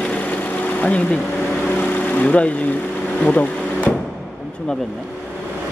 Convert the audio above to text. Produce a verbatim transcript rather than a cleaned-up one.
아니 근데 뉴라이즈보다 엄청 가볍네.